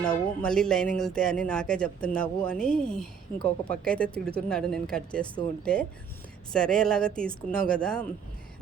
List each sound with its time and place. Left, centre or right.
0.0 s speech: centre
5.2 s speech: centre
5.7 s speech: centre